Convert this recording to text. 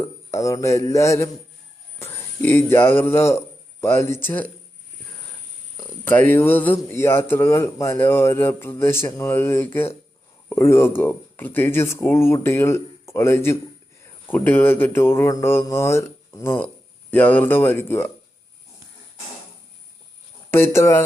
അതുകൊണ്ട് എല്ലാവരും ഈ ജാഗ്രത പാലിച്ച് കഴിവതും യാത്രകൾ മലയോര പ്രദേശങ്ങളിലേക്ക് ഒഴിവാക്കുക. പ്രത്യേകിച്ച് സ്കൂൾ കുട്ടികൾ, കോളേജ് കുട്ടികളൊക്കെ ടൂർ കൊണ്ടുപോകുന്നവർ ഒന്ന് ജാഗ്രത പാലിക്കുക. അപ്പം ഇത്രയാണ്.